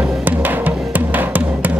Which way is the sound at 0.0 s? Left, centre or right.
Right.